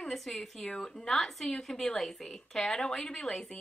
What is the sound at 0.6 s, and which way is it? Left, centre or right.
Speech, left.